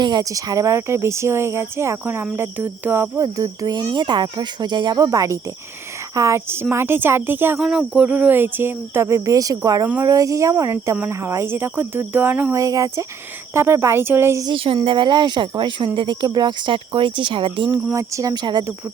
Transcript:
হয়ে গেছে, 12:30টার বেশি হয়ে গেছে। এখন আমরা দুধ দোয়াবো, দুধ দুয়ে নিয়ে তারপর সোজা যাব বাড়িতে। আর মাঠে চারদিকে এখনও গরু রয়েছে, তবে বেশ গরমও রয়েছে যেমন তেমন হাওয়াই। যে দেখো দুধ দোয়ানো হয়ে গেছে। তারপর বাড়ি চলে এসেছি সন্ধ্যাবেলা। একেবারে সন্ধ্যে থেকে ব্লগ স্টার্ট করেছি। সারাদিন ঘুমাচ্ছিলাম, সারা দুপুর।